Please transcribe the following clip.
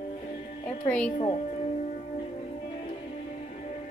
They're pretty cool.